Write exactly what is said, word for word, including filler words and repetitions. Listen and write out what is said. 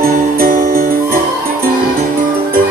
(no speech)